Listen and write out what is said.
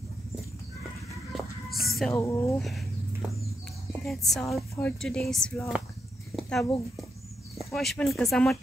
So that's all for today's vlog. Tabuk waispan kwchangma.